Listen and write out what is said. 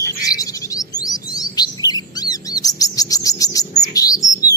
(no speech)